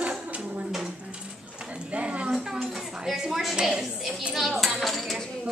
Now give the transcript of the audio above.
And then There's more shapes if you need some over here.